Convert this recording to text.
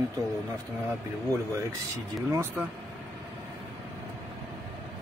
Магнитолу на автомобиль Volvo XC90.